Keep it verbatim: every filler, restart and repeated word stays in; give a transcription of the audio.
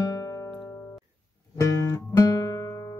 (no speech)